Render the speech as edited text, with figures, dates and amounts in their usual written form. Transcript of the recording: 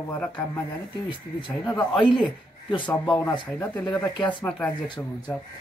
गएर काममा जाने त्यो स्थिति छैन र अहिले त्यो सम्भावना छैन। त्यसले गर्दा क्यासमा ट्रान्ज्याक्सन हुन्छ।